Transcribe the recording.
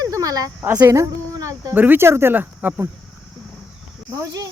तुम्हाला. असं आहे ना? उडून आलतं. बरं, विचारू त्याला आपण. भाऊजी.